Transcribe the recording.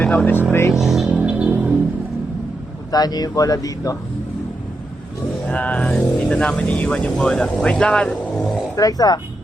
You know this place? Puntahan niyo yung bola dito. Yan, dito namin iiwan yung bola. Wait lang, ah. Strikes ah.